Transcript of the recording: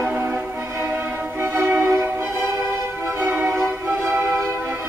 (no speech)